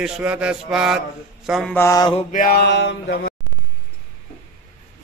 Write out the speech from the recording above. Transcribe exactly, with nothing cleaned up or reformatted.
विश्वतस्मात् संबाहुभ्यां।